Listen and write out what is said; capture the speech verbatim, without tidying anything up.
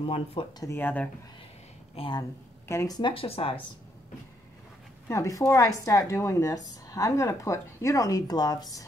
One foot to the other and getting some exercise. Now before I start doing this, I'm gonna put, you don't need gloves.